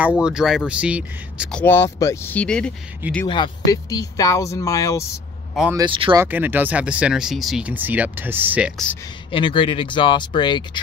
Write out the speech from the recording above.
Power driver seat. It's cloth but heated. You do have 50,000 miles on this truck, and it does have the center seat so you can seat up to 6. Integrated exhaust brake,